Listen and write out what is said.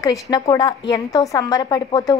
కృష్ణ కూడా ఎంతో సంబరపడిపోతూ.